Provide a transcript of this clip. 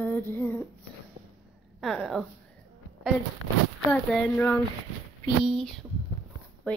I don't know. I got that wrong. Peace. Wait.